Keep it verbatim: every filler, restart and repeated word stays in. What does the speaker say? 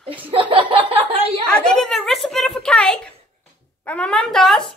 Yeah, I'll give you the recipe of a cake, but my mum does.